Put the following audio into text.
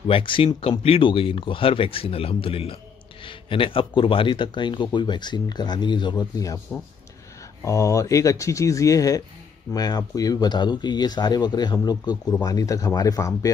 Vaccine complete हो गई इनको, हर वैक्सीन अल्हम्दुलिल्लाह। यानी अब कुर्बानी तक का इनको कोई वैक्सीन कराने की ज़रूरत नहीं है आपको। और एक अच्छी चीज़ ये है, मैं आपको ये भी बता दूं कि ये सारे बकरे हम लोग कुर्बानी तक हमारे फार्म पे।